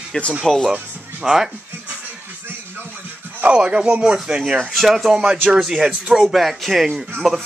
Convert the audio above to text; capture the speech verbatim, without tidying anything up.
Get some polo. Alright? Oh, I got one more thing here. Shout out to all my Jersey heads. Throwback King, mother.